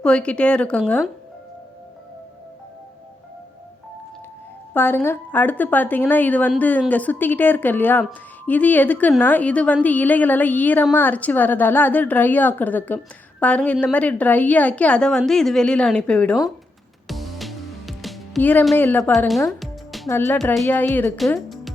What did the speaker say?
போய்கிட்டே இருக்குங்க. பாருங்கள், அடுத்து பார்த்தீங்கன்னா இது வந்து இங்கே சுற்றிக்கிட்டே இருக்கு இல்லையா, இது எதுக்குன்னா இது வந்து இலைகளெல்லாம் ஈரமாக அரைச்சி வரதால் அது ட்ரை ஆக்குறதுக்கு. பாருங்கள், இந்த மாதிரி ட்ரை ஆக்கி அதை வந்து இது வெளியில் அனுப்பிவிடும். ஈரமே இல்லை பாருங்கள், நல்லா ட்ரை ஆகி இருக்குது.